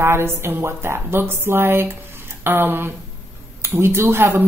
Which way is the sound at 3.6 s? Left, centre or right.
Right.